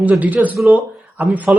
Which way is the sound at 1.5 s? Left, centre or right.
Centre.